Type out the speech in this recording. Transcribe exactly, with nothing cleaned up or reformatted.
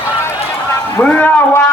เมื่อวาน